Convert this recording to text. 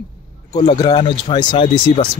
को लग रहा है अनुज भाई शायद इसी बस।